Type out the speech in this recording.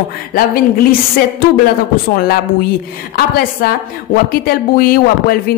L ap vin glise tou blan tankou se yon labouyi. Aprè sa, w ap kite l bouyi, w ap wè l vin.